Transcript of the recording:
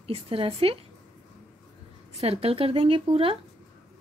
इस तरह से सर्कल कर देंगे पूरा।